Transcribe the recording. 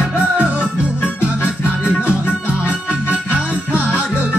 품바가 자리한다. 강타령.